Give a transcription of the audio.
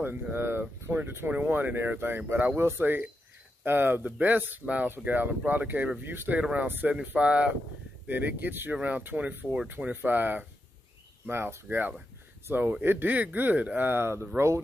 20 to 21 and everything. But I will say the best miles per gallon probably came if you stayed around 75, then it gets you around 24, 25 miles per gallon. So it did good. The road.